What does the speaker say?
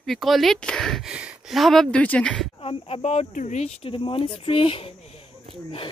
We call it Lhabab Duchen. I'm about to reach to the monastery.